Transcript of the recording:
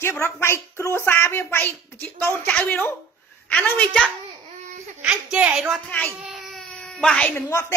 ជាបរិបទវាយគ្រួសារវាវាយកូនចៅវានោះអាហ្នឹងវាចឹងអញជេរឲ្យរាល់ថ្ងៃបើឯងមិនងាប់ទេ។